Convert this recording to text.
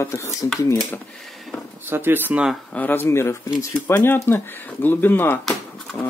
Сантиметра. Соответственно, размеры в принципе понятны. Глубина.